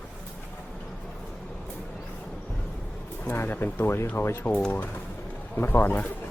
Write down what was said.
น่าจะเป็นตัวที่เขาไว้โชว์ เมื่อก่อนนะ